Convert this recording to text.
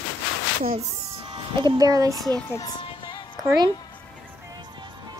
Because I can barely see if it's recording.